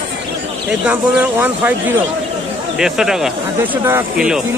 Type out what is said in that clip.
এর দাম পড়বে 150। 150 টাকা। আর 150 টাকা কিলো।